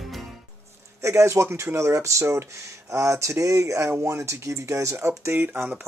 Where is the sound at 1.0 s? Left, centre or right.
Right.